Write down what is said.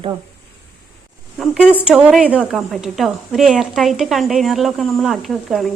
നമുക്കിത് സ്റ്റോർ ചെയ്ത് വെക്കാൻ പറ്റും കേട്ടോ. ഒരു എയർ ടൈറ്റ് കണ്ടെയ്നറിലൊക്കെ നമ്മൾ ആക്കി വെക്കുകയാണെങ്കിൽ.